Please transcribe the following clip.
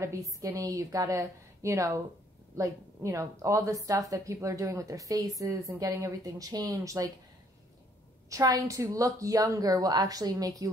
To be skinny. You've got to, you know, like, you know, all the stuff that people are doing with their faces and getting everything changed, like trying to look younger will actually make you